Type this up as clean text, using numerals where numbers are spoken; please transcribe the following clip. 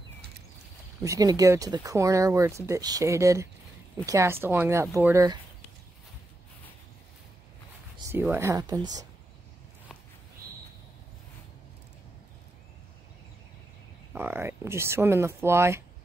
I'm just gonna go to the corner where it's a bit shaded and cast along that border. See what happens. Alright, I'm just swimming the fly.